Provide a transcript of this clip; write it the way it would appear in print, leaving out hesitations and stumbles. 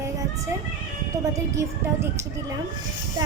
হয়ে গেছে, তোমাদের গিফটটাও দেখিয়ে দিলাম। তো।